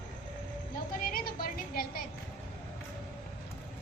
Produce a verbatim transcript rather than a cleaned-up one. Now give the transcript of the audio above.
लवकर ये रे, तो बरणीत घालतायत.